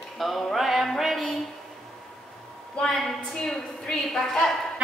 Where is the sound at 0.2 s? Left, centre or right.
Centre.